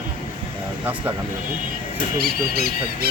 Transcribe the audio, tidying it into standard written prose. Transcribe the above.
গাছ লাগানো এরকম সুশোভিত হয়ে থাকবে।